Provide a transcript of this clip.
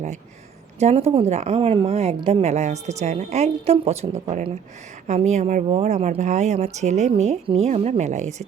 জানো তো বন্ধুরা, আমার মা একদম মেলায় আসতে চায় না, একদম পছন্দ করে না। আমি, আমার বর, আমার ভাই, আমার ছেলে মেয়ে নিয়ে আমরা মেলায় এসেছি।